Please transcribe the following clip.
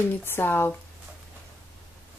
Инициал.